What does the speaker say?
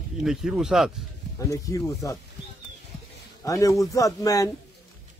Yïn acït wuthath. An acït wuthath. An ë wuthath mɛn.